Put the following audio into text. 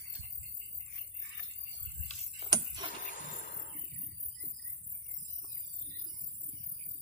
(no speech)